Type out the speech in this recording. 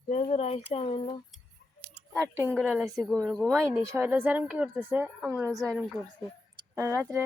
আইসে আমি অ্যাক্টিং করে লাগছি, ঘুমাইনি। সবাই যেরকম কি করতেছে, আমরা যেরকম করছি। আর রাত্রে।